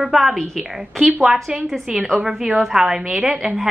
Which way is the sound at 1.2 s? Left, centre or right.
Centre.